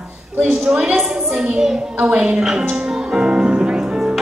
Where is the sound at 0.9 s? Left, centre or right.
Centre.